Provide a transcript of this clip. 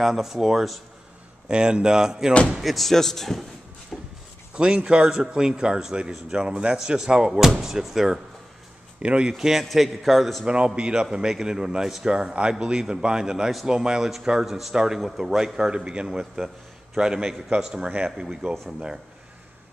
On the floors. And, you know, it's just clean cars are clean cars, ladies and gentlemen. That's just how it works. If they're, you know, you can't take a car that's been all beat up and make it into a nice car. I believe in buying the nice low mileage cars and starting with the right car to begin with to try to make a customer happy. We go from there.